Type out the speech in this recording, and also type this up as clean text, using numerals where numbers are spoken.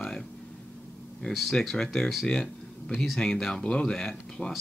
There's 6 right there, see it? But he's hanging down below that, plus